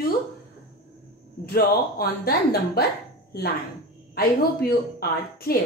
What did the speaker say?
To draw on the number line. I hope you are clear.